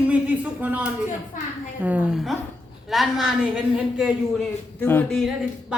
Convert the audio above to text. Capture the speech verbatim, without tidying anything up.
มีที่ซุกหัวนอนอยู่เนี่ย เออ ฮะร้านมานี่เห็นเห็นแกอยู่นี่ถือว่าดีนะที่